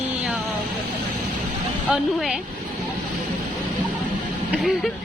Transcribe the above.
अनु आहे.